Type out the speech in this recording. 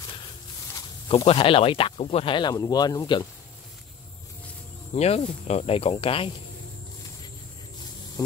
Cũng có thể là bẫy tặc, cũng có thể là mình quên không chừng. Nhớ rồi, đây còn cái.